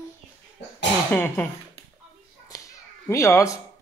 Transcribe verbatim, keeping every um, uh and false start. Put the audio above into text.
Mi az?